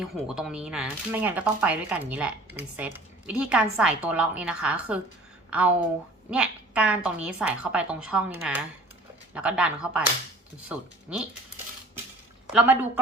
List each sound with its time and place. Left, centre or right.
0.0 s speech: centre